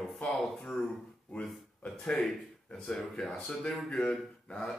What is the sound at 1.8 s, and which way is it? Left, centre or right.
Speech, centre.